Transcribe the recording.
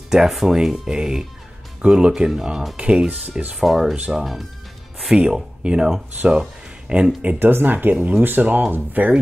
Definitely a good looking case as far as feel, you know. So, and it does not get loose at all. It's very